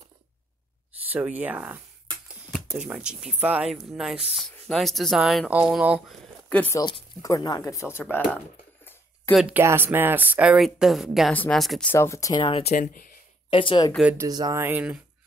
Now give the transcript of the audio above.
So yeah, there's my GP5. Nice, nice design, all in all. Good filter, or not good filter, but good gas mask. I rate the gas mask itself a 10 out of 10. It's a good design.